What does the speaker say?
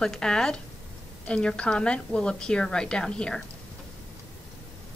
Click Add, and your comment will appear right down here.